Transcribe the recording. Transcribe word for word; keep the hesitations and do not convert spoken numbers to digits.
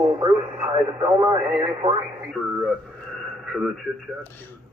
Bruce, hi to Thelma, anything for us? For, uh, for the chit chat.